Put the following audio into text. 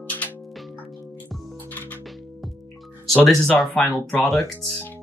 So this is our final product.